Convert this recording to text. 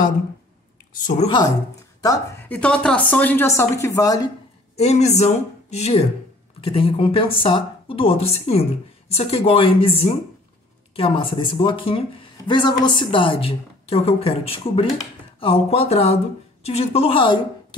Sobre o raio, tá? Então a tração a gente já sabe que vale Mzão G, porque tem que compensar o do outro cilindro. Isso aqui é igual a Mzinho, que é a massa desse bloquinho, vezes a velocidade, que é o que eu quero descobrir, ao quadrado, dividido pelo raio, que